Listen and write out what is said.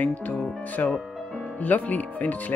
To sell lovely vintage.